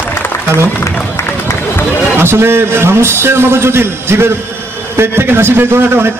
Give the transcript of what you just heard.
Hello, আসলে মানুষের মতো জটিল জীবের পেট থেকে হাসি বের করাটা অনেক।